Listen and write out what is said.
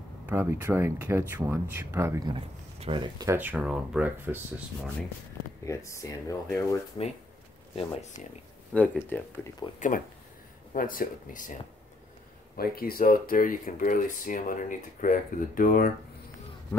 Probably try and catch one. She's probably going to try to catch her own breakfast this morning. I got Samuel here with me. Yeah, my Sammy. Look at that pretty boy. Come on. Come on, sit with me, Sam. Mikey's out there. You can barely see him underneath the crack of the door.